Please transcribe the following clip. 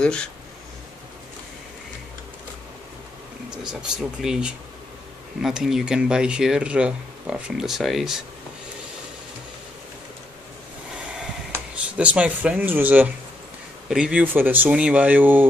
There's absolutely nothing you can buy here apart from the size. So this, my friends, was a review for the Sony Vaio